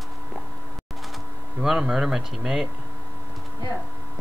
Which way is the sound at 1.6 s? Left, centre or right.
Centre.